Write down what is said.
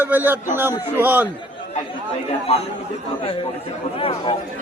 প্লেয়ারটির নাম সুহান।